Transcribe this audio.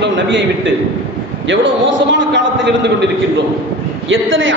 நபியை விட்டு எவ்வளவு மோசமான காலத்தில் இருந்து கொண்டிருக்கின்றோம். எத்தனை